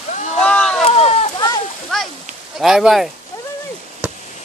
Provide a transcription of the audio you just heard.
Bye. Bye bye.